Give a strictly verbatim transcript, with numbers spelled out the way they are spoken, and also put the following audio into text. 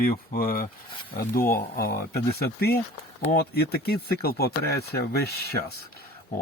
до п'ятдесяти. От, і такий цикл повторяється весь час.